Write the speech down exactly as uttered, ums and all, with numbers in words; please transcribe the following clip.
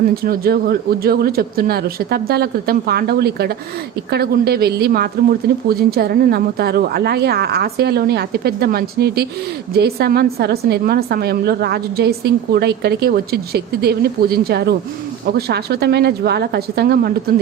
సంబంధించిన ఉద్యోగులు ఉద్యోగులు చెప్తున్నారు. శతాబ్దాల క్రితం పాండవులు ఇక్కడ ఇక్కడ గుండే వెళ్ళి మాతృమూర్తిని పూజించారని నమ్ముతారు. అలాగే ఆసియాలోని అతిపెద్ద మంచినీటి జైసమంద్ సరస్సు నిర్మాణ సమయంలో రాజు జై సింగ్ కూడా ఇక్కడికే వచ్చి శక్తిదేవిని పూజించారు. ఒక శాశ్వతమైన జ్వాల ఖచ్చితంగా మండుతుంది.